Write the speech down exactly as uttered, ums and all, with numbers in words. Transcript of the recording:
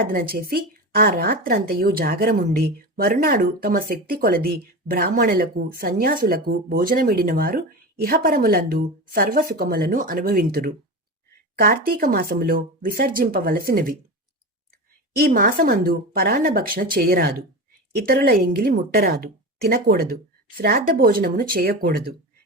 చేసి ఆ రాత్రంతయు జాగరముండి మరునాడు తమ శక్తి కొలది బ్రాహ్మణులకు సన్యాసులకు భోజనమిడిన వారు ఇహపరములందు సర్వసుఖములను అనుభవింతురు. కార్తీక మాసములో విసర్జింపవలసినవి. ఈ మాసమందు పరాన్నభక్షణ చేయరాదు, ఇతరుల ఎంగిలి ముట్టరాదు, తినకూడదు, శ్రాద్ధ భోజనమును చేయకూడదు.